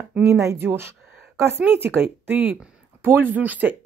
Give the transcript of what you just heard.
не найдешь. Косметикой ты пользуешься.